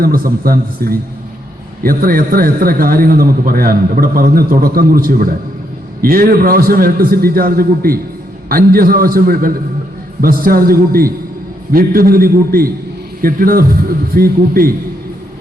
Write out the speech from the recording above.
നമ്മുടെ സംസ്ഥാനത്തെ സ്ഥിതി? എത്ര എത്ര എത്ര കാര്യങ്ങൾ നമുക്ക് പറയാനുണ്ട്. ഇവിടെ പറഞ്ഞ് തുടക്കം കുറിച്ച് ഇവിടെ 7 പ്രാവശ്യം ഇലക്ട്രിസിറ്റി ചാർജ് കൂട്ടി, 5 പ്രാവശ്യം ബസ് ചാർജ് കൂട്ടി, വീട്ടുനികുതി കൂട്ടി, കെട്ടിട ഫീ കൂട്ടി.